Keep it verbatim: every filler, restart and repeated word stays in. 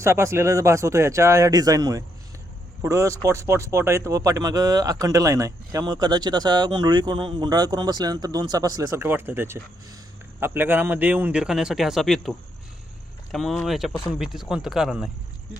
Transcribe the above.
साप असलेला भास होतो ह्याच्या ह्या डिझाईनमुळे. पुढं spot spot spot आहेत व पाठीमागं अखंड लाईन आहे, त्यामुळे कदाचित असा गुंडळी करून गुंडाळा करून बसल्यानंतर दोन साप असल्यासारखं वाटतं त्याचे. आपल्या घरामध्ये उंदीर खाण्यासाठी हा साप येतो, त्यामुळं ह्याच्यापासून भीतीचं कोणतं कारण नाही.